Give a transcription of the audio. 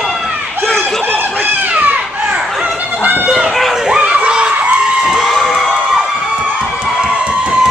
Dude, come on, break. Out of here, bro.